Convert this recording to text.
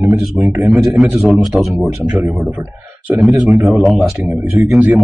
Image is almost 1,000 words. I'm sure you've heard of it. So an image is going to have a long-lasting memory. So you can see a